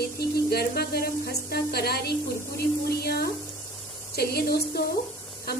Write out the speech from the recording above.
मेथी की गर्मा गर्म खस्ता करारी कुरकुरी पूरियां। चलिए दोस्तों, हम।